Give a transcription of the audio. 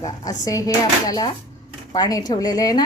असे हे आपल्याला पाणी ठेवलेले आहे ना.